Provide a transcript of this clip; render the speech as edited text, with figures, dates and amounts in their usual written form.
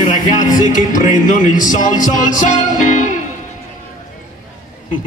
Ragazze che prendono il sol, sol, sol.